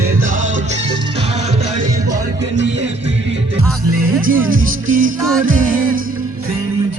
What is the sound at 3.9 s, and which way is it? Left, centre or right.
Music, right.